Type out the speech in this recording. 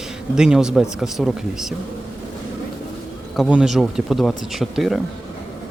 Диня узбецька 48. Кавуни жовті по 24.